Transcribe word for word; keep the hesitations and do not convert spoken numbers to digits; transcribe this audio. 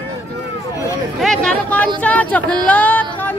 Eh, karo konco aja gelut.